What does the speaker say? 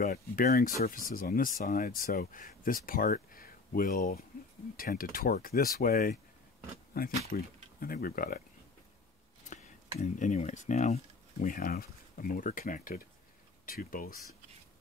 Got bearing surfaces on this side, so this part will tend to torque this way. I think we've got it. And anyways, now we have a motor connected to both.